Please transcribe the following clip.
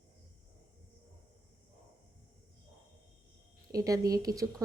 এটা দিয়ে কিছুক্ষণ।